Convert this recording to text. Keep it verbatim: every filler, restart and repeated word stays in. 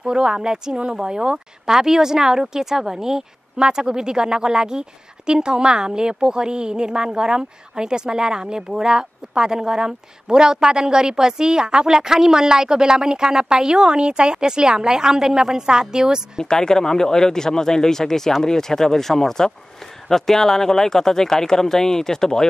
कुरो हामीलाई चिनाउनु भयो। भावी योजनाहरू के छ भने माछाको वृद्धि गर्नको लागि तीन ठाउँमा हामीले पोखरी निर्माण गरौँ अनि त्यसमा ल्याएर हामीले भुरा उत्पादन गरौँ। भुरा उत्पादन गरेपछि आफूलाई खाने मन लागेको बेला पनि खान पाइयो अनि चाहिँ त्यसले हामीलाई आम्दानीमा पनि साथ दियोस्। कार्यक्रम हामीले ऐरौतीसम्म चाहिँ लैसकेपछि हाम्रो यो क्षेत्रभरि समर्थ र त्यहाँ लानको लागि कता चाहिँ कार्यक्रम चाहिँ त्यस्तो भयो।